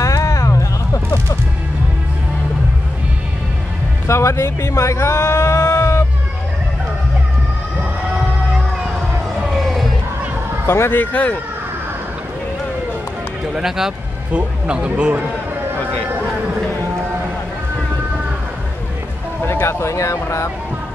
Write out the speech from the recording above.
แล้ว สวัสดีปีใหม่ครับ2 นาทีครึ่ง จบแล้วนะครับพลุหนองสมบูรณ์ โอเค บรรยากาศสวยงามครับ